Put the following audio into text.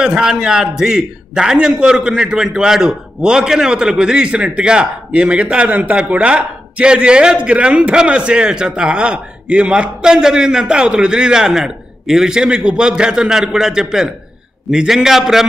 ధాన్యార్థి, ధాన్యం కోరుకున్నటువంటి వాడు ఓకెని అవతలకు వదిలేసినట్టుగా ఈ మిగతాదంతా కూడా చేజేత్ గ్రంథమశేషత, ఈ మొత్తం చదివిందంతా అవతలు వదిలిరా అన్నాడు. ఈ విషయం మీకు ఉపోద్ఘాతం నాడు కూడా చెప్పాను. నిజంగా.